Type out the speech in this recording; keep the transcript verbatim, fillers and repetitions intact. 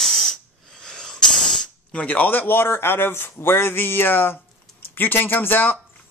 You wanna get all that water out of where the uh, butane comes out.